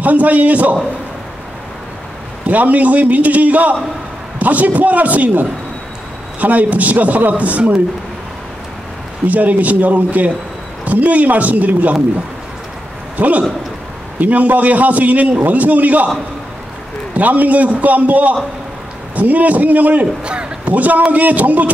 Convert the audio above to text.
판사에 의해서 대한민국의 민주주의가 다시 부활할 수 있는 하나의 불씨가 살아났음을 이 자리에 계신 여러분께 분명히 말씀드리고자 합니다. 저는 이명박의 하수인인 원세훈이가 대한민국의 국가안보와 국민의 생명을 보장하기 위해 정부